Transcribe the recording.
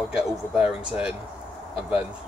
I'll get all the bearings in and then